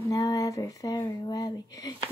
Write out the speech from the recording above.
Now every fairy webby.